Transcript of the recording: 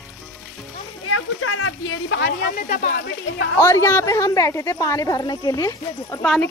और यहाँ पे हम बैठे थे पानी भरने के लिए, और पानी।